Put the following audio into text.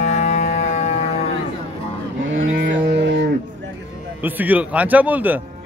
Bu sigir qancha bo'ldi?